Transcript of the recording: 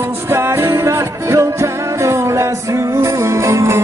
Spariva lontano lassù.